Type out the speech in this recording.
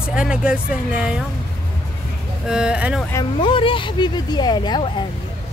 أنا جالسة هنايا، أنا وأمور يا حبيبه ديالي، ها وأمير.